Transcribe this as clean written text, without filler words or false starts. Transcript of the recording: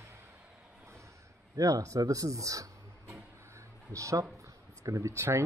Yeah, so this is the shop. It's going to be changed.